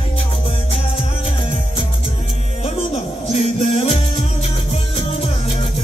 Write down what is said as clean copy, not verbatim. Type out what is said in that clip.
Todo el mundo. Si te veo, me acuerdo.